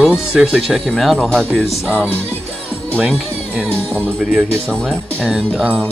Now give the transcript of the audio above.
Seriously, check him out. I'll have his link on the video here somewhere. And